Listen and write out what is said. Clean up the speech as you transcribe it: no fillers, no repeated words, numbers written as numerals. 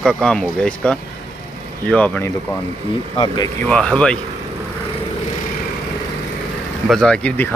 का काम हो गया इसका। यो अपनी दुकान की आगे की वाह है भाई, बजा की दिखा।